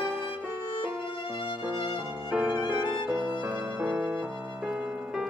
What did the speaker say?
(no speech)